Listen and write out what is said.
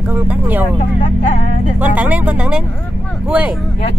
Công tác nhiều. Con thẳng lên, con thẳng lên. Cu ơi.